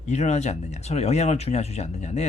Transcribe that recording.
일어나지 않느냐, 서로 영향을 주냐 주지 않느냐는.